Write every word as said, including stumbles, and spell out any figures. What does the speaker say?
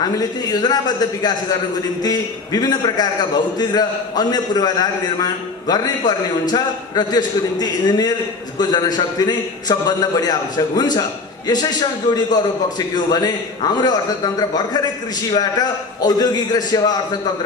हामीले चाहिँ योजनाबद्ध विकास गर्नको निम्ति विभिन्न प्रकारका भौतिक र अन्य पूर्वाधार निर्माण गर्नै पर्ने हुन्छ र त्यसको निम्ति इन्जिनियरको जनशक्ति नै सबभन्दा बढी आवश्यक हुन्छ। यसैसँग जोडिएको अर्को पक्ष के हो भने हाम्रो अर्थतन्त्र भर्खरै कृषिबाट औद्योगिक र सेवा अर्थतन्त्र।